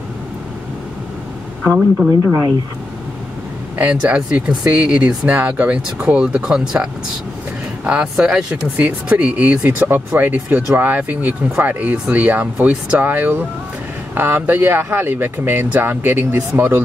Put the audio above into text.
Calling Belinda Rice. And as you can see, it is now going to call the contact. So as you can see, it's pretty easy to operate if you're driving. You can quite easily voice dial. But yeah, I highly recommend getting this model.